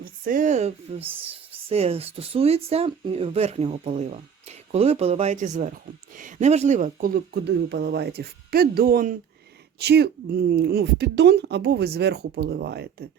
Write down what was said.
Це все стосується верхнього полива, коли ви поливаєте зверху. Неважливо, куди ви поливаєте, в піддон, чи ну, в піддон, або ви зверху поливаєте.